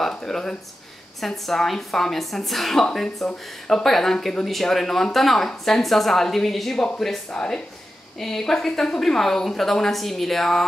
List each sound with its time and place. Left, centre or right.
0.0 s speech: centre
1.2 s a woman's voice: centre
7.2 s speech: left
8.2 s speech: centre